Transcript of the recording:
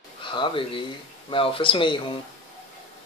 हाँ बेबी, मैं ऑफिस में ही हूँ।